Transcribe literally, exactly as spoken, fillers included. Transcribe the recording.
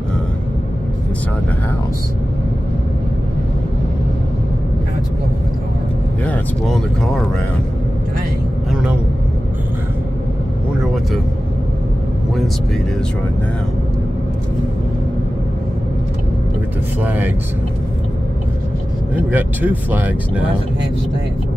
Uh, inside the house. Now it's blowing the car. Yeah, it's blowing the car around. Dang. I don't know. I wonder what the wind speed is right now. Look at the flags. Hey, we got two flags now. Why is it half staff?